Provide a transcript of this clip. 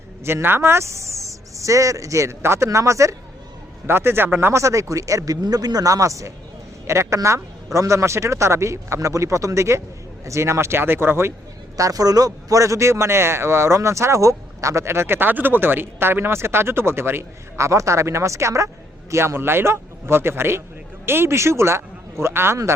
যে নামাজের যে রাতের নামাজের রাতে যে আমরা নামাজ আদায় করি, এর বিভিন্ন ভিন্ন নাম আছে। এর একটা নাম রমজান মাসে, সেটা হলো তারাবি, আমরা বলি প্রথম দিকে যে নামাজটি আদায় করা হয়। তারপর হলো পরে যদি মানে রমজান ছাড়া হোক, আমরা এটাকে তাহাজ্জুদও বলতে পারি, তারাবি নামাজকে তাহাজ্জুদও বলতে পারি, আবার তারাবি নামাজকে আমরা কিয়ামুল লাইলও বলতে পারি। এই বিষয়গুলা কোরআন দ্বারা।